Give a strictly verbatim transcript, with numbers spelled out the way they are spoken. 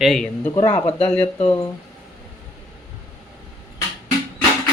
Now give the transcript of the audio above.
ఏ ఎందుకురా అబద్ధాలు చెప్తావు?